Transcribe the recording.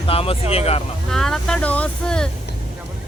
താമസിക്കാൻ കാരണം? നാളത്തെ ഡോസ്.